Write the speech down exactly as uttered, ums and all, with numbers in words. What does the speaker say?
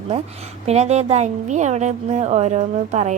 പിന്നെ അതേ ധൻവി അവിടെ നിന്ന് ഓരോന്ന് പറയും.